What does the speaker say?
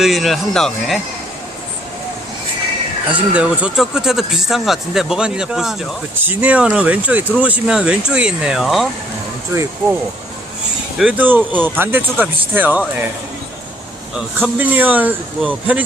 을 한 다음에 가시면 되고, 저쪽 끝에도 비슷한 것 같은데 뭐가 있는지 보시죠. 그 진에어는 왼쪽에 들어오시면 왼쪽에 있네요. 네, 왼쪽에 있고 여기도 반대쪽과 비슷해요. 예. Convenience 뭐 편의.